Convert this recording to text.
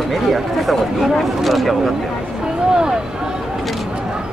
目に焼き付けた方がいいってことだけは分かったよ。すごい。